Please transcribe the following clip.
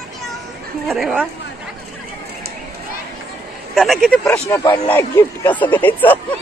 अरे वा, त्यांना किती प्रश्न पडलाय गिफ्ट कसं द्यायचं.